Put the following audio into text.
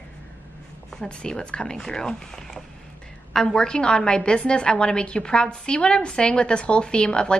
Let's see what's coming through. I'm working on my business. I want to make you proud. See what I'm saying with this whole theme of like